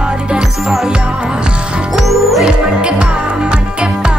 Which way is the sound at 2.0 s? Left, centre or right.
Centre.